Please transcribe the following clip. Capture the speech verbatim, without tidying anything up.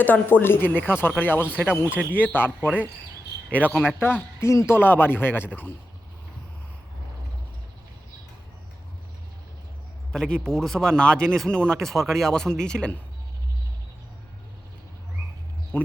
পল্লী। যে লেখা সরকারি আবাসন সেটা মুছে দিয়ে তারপরে এরকম একটা তিনতলা বাড়ি হয়ে গেছে দেখুন। তাহলে কি পৌরসভা না জেনে শুনে ওনাকে সরকারি আবাসন দিয়েছিলেন? উনি?